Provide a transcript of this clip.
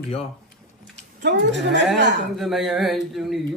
皮啊。粽子都买出来。粽子买呀，种的。